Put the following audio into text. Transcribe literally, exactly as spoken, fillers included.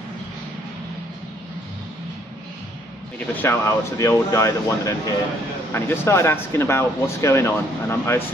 I give a shout out to the old guy that wandered in here, and he just started asking about what's going on, and I'm, I assume